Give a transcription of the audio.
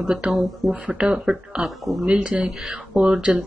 बताऊं वो फटाफट आपको मिल जाए और जल्दी।